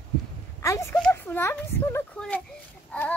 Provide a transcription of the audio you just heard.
I'm just gonna call it.